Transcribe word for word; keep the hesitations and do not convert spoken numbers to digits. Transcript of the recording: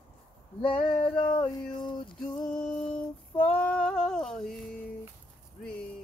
Let all you do for him.